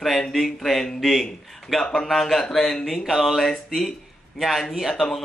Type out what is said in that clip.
Trending, trending. Nggak pernah nggak trending kalau Lesti nyanyi atau.